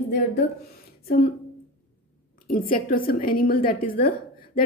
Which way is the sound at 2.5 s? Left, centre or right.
Left.